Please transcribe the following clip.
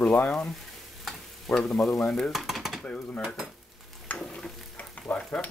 Rely on wherever the motherland is. Say it was America. Black pepper.